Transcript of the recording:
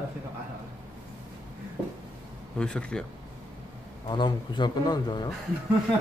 너 이 새끼 안 하면 그 시간 끝나는 줄 아냐?